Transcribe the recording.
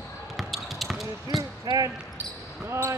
Gonna shoot. 10, 9.